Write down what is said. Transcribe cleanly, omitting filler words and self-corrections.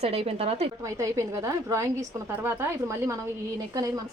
Side అయిపోయిన తర్వాత ఇప్పుడు అయితే అయిపోయింది కదా. డ్రాయింగ్ గీసుకున్న తర్వాత ఇప్పుడు మళ్ళీ మనం ఈ నెక్ అనేది మనం.